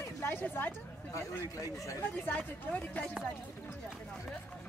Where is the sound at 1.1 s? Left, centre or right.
Left.